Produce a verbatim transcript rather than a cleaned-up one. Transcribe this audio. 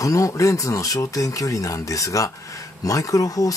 このレンズの焦点距離なんですが、マイクロフォー